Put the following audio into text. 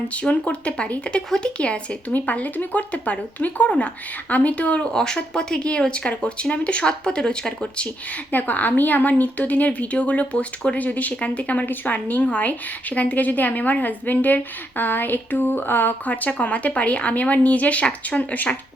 অর্জন করতে পারি, তাতে ক্ষতি কী আছে? তুমি পারলে তুমি করতে পারো, তুমি করো না। আমি তো অসৎ পথে গিয়ে রোজগার করছি না, আমি তো সৎ পথে রোজগার করছি। দেখো, আমি আমার নিত্যদিনের ভিডিওগুলো পোস্ট করে যদি সেখান থেকে আমার কিছু আর্নিং হয়, সেখান থেকে যদি আমি আমার হাজব্যান্ডের একটু খরচা কমাতে পারি, আমি আমার নিজের স্বাচ্ছন্দ্য।